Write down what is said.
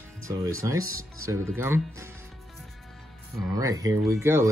It's always nice, instead of the gum. All right, here we go.